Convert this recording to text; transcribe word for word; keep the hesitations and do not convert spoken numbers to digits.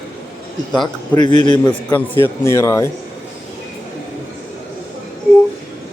Итак, привели мы в конфетный рай.